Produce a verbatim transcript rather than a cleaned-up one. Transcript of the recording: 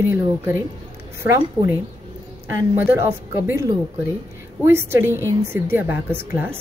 Lohkare from Pune and mother of Kabir Lohkare, who is studying in Siddhi Abacus class.